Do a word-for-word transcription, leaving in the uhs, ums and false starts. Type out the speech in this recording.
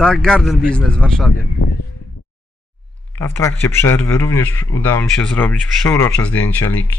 Tak, Garden Business w Warszawie. A w trakcie przerwy również udało mi się zrobić przeurocze zdjęcia Liki.